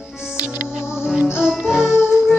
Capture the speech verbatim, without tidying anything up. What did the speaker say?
Song about.